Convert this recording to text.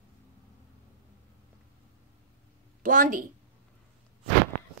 Blondie.